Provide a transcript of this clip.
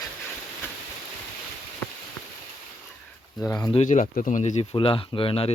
जरा हंदूची लागतात, म्हणजे जी फुला गळणारी.